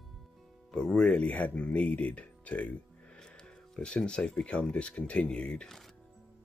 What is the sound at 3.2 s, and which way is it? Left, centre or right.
Speech, centre.